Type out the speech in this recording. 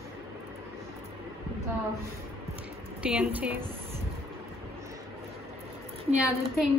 The TNTs. Yeah, the thing.